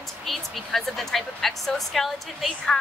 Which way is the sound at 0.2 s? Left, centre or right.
Centre.